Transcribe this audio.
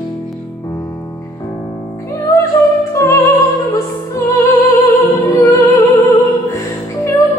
Cchiù luntano me staje, cchiù.